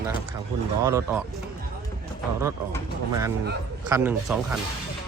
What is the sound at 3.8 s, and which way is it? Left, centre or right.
Speech, centre.